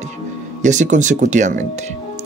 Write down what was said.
Y así consecutivamente.